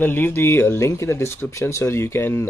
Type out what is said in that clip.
I'll leave the link in the description so you can